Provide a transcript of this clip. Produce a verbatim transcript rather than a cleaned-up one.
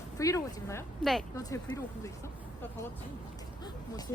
브이로그 찍나요? 네. 너 제 브이로그 본 적 있어? 나 다 봤지. 뭐.